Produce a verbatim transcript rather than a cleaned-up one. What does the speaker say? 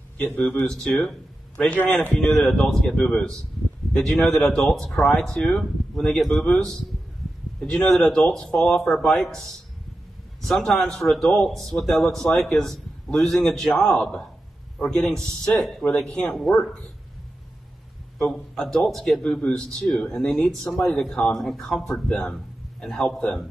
Get boo-boos too? Raise your hand if you knew that adults get boo-boos. Did you know that adults cry too when they get boo-boos? Did you know that adults fall off our bikes? Sometimes for adults, what that looks like is losing a job or getting sick where they can't work. But adults get boo-boos too, and they need somebody to come and comfort them and help them.